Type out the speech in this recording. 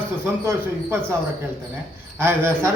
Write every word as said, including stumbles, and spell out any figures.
ಸಂತೋಷ್ ಇಪ್ಪತ್ತು ಸಾವಿರ ಕೇಳ್ತಾನೆ. ಸರ್.